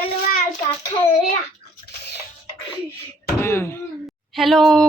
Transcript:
Hello.